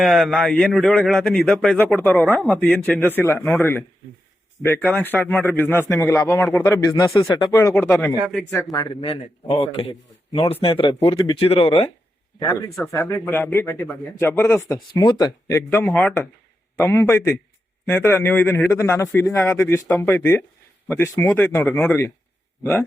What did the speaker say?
ನಾ ಏನ್ ವಿಡಿಯೋ ಒಳಗೆ ಹೇಳತ್ತೀನಿ, ಇದ ಪ್ರೈಸ್ ಕೊಡ್ತಾರ ಅವ್ರ. ಮತ್ತೆ ಏನ್ ಚೇಂಜಸ್ ಇಲ್ಲ ನೋಡ್ರಿ ಇಲ್ಲಿ. ಬೇಕಾದಂಗ್ ಸ್ಟಾರ್ಟ್ ಮಾಡ್ರಿ ಬಿಸ್ನೆಸ್, ನಿಮಗೆ ಲಾಭ ಮಾಡ್ಕೊಡ್ತಾರೆ. ಬಿಸ್ನೆಸ್ ಸೆಟಪ್ ಹೇಳ್ಕೊಡ್ತಾರೆ ನಿಮ್ಗೆ. ಫ್ಯಾಬ್ರಿಕ್ ಚೆಕ್ ಮಾಡ್ರಿ ಮೇನ್. ಓಕೆ, ನೋಡಿ ಸ್ನೇಹಿತರೆ, ಪೂರ್ತಿ ಬಿಚ್ಚಿದ್ರ ಅವ್ರ. Fabric sir, fabric. Fabric. ಬಟ್ಟೆ ಬಗ್ಗೆ. ಜಬರ್ದಸ್ತ್, ಸ್ಮೂತ್, ಎಕ್ದಮ್ ಹಾಟ್, ತಂಪೈತಿ ಸ್ನೇಹಿತರೆ. ನೀವು ಇದನ್ನ ಹಿಡಿದು ನಾನು ಫೀಲಿಂಗ್ ಆಗತೈತಿ, ಇಷ್ಟು ತಂಪೈತಿ ಮತ್ತೆ ಇಷ್ಟು ಸ್ಮೂತ್ ಐತಿ ನೋಡ್ರಿ. ನೋಡ್ರಿ ಇಲ್ಲಿ. ಹೌದಾ?